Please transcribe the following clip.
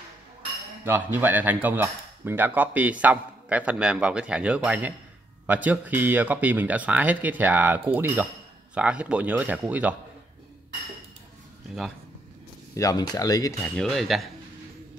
Rồi, như vậy là thành công rồi. Mình đã copy xong cái phần mềm vào cái thẻ nhớ của anh ấy. Và trước khi copy mình đã xóa hết cái thẻ cũ đi rồi, xóa hết bộ nhớ thẻ cũ đi rồi. Rồi, bây giờ mình sẽ lấy cái thẻ nhớ này ra.